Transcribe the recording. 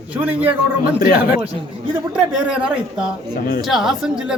ಶಿವಲಿಂಗೇಗೌಡರು ಮಂತ್ರಿ ಆಗಬೇಕು. ಇದು ಬಿಟ್ರೆ ಬೇರೆ ಏನಾರ ಇತ್ತ? ಹಾಸನ ಜಿಲ್ಲೆ.